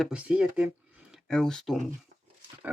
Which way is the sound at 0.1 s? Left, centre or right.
Centre.